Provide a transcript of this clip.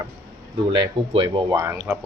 ดูแลผู้ป่วยเบาหวานครับ